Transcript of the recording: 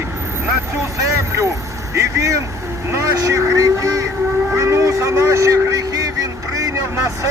На цю землю, і Він наші гріхи, вину за наші гріхи Він прийняв на себе.